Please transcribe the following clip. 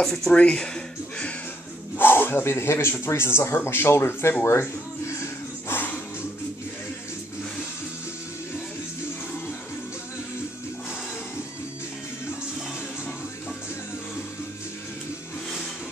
For three. That'll be the heaviest for three since I hurt my shoulder in February.